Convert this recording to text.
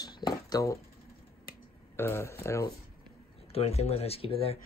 I don't do anything with it, I just keep it there.